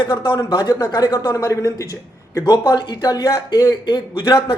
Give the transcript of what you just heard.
કાર્યકર્તાઓને, ભાજપના કાર્યકર્તાઓને મારી વિનંતી છે કે ગોપાલ ઇટાલિયા એ ગુજરાતના.